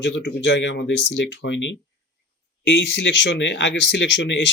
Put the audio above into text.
যতটুকু জায়গা আমাদের সিলেক্ট হয়নি, এই সিলেকশনে, আগের সিলেকশনে এসে।